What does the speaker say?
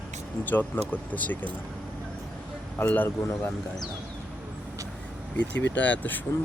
যত্ন করতে শেখে না, আল্লাহর গুণগান গায় না। পৃথিবীটা এত সুন্দর।